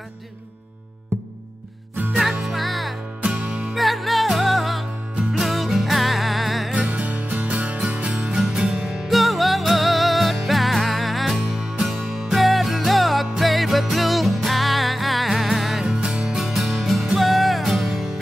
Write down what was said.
I do. That's why bad luck, blue eyes. Goodbye. Bad luck, baby, blue eyes. World.